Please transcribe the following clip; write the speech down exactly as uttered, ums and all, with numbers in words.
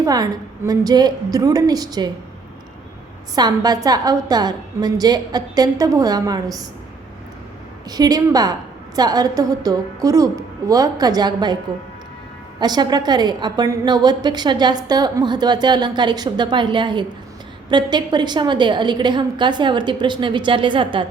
बाण म्हणजे दृढ निश्चय. सांबाचा अवतार म्हणजे अत्यंत भोळा माणूस. हिडिंबाचा अर्थ होतो कुरूप व कजाग बायको. अशा प्रकारे आपण नव्वदपेक्षा जास्त महत्त्वाचे अलंकारिक शब्द पाहिले आहेत. प्रत्येक परीक्षामध्ये अलीकडे हमखास यावरती प्रश्न विचारले जातात.